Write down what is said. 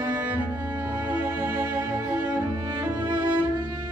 (no speech)